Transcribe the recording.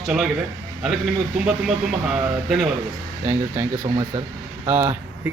ಚಲೋ ಆಗಿದೆ. ಅದಕ್ಕೆ ನಿಮಗೆ ತುಂಬ ತುಂಬ ತುಂಬ ಧನ್ಯವಾದಗಳು sir. Thank you, thank you so much, sir.